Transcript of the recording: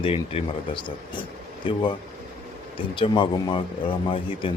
Entry मारत असतात, तेव्हा त्यांच्या मागोमाग रमाही.